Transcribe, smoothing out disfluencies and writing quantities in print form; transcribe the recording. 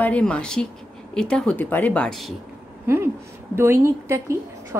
পারে মাসিক, এটা হতে পারে বার্ষিক। দৈনিকটা কি?